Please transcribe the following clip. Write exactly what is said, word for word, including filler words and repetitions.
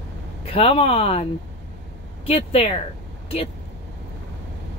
Come on. Get there. Get.